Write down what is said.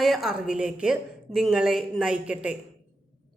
അറിവിലേക്ക് നിങ്ങളെ നയിക്കട്ടെ.